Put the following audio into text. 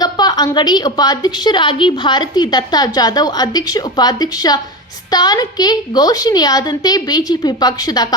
ಅಂಗಡಿ, ಉಪಾಧ್ಯಕ್ಷರಾಗಿ ಭಾರತಿ ದತ್ತಾ ಜಾಧವ್ ಅಧ್ಯಕ್ಷ ಉಪಾಧ್ಯಕ್ಷ ಸ್ಥಾನಕ್ಕೆ ಘೋಷಣೆಯಾದಂತೆ ಬಿಜೆಪಿ ಪಕ್ಷದ.